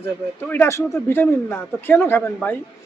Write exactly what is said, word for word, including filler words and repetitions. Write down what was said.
যাবে। তো এটা আসলে তো ভিটামিন না, তো কেন খাবেন ভাই?